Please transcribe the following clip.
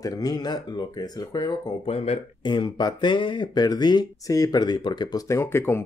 Termina lo que es el juego. Como pueden ver, empaté, perdí. Sí, perdí, porque pues tengo que